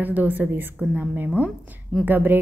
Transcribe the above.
దోశ తీసుకున్నాం మేము. ఇంకా.